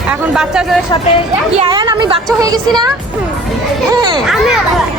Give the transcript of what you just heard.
এখন বাচ্চাদের সাথে কি আয়ান, আমি বাচ্চা হয়ে গেছি না? হ্যাঁ।